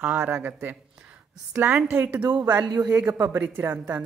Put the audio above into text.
R ಆಗತ್ತೆ. Slant ಹೈಟ್ದು value ಹೇಗಪ್ಪ ಬರೀತೀರಾ ಅಂತ.